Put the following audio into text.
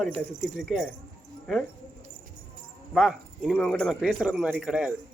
சுற்றிட்டு இருக்க? ஆ? வா, இனிமேல் உங்ககிட்ட நான் பேசுகிறது மாதிரி கிடையாது.